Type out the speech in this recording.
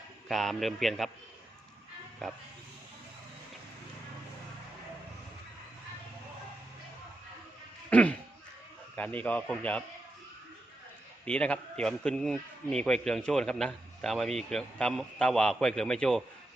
ขามเริ่มเปลี่ยนครับ ครับ การนี้ก็คงจะ ดีนะครับที่ว่ามันขึ้นมีไฟเครื่องโชว์นะครับนะตามมามีเครื่องตามตาว่าไฟเครื่องไม่โชว์